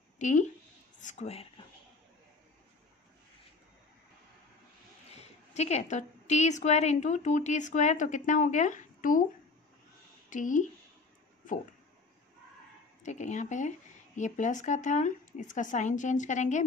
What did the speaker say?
T square का। ठीक है, तो t square into 2t square तो कितना हो गया 2t4। ठीक है, यहाँ पे ये प्लस का था, इसका साइन चेंज करेंगे।